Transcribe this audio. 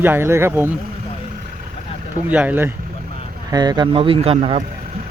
ใหญ่เลยครับผม ทุ่งใหญ่เลย แห่กันมาวิ่งกันนะครับ